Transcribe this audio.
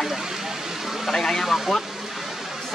កន្លែងការងាររបស់គាត់។